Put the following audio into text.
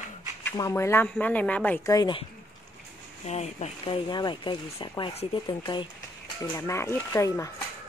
M15, mã này mã 7 cây này. Đây, 7 cây nhá, 7 cây thì sẽ quay chi tiết từng cây. Thì là mã ít cây mà.